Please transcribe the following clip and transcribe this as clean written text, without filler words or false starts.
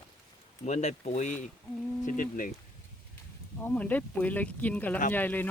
เหมือนได้ปุ๋ยอีกชนิดหนึ่ง อ๋อเหมือนได้ปุ๋ยเลยกินกับลำไยเลยเนาะ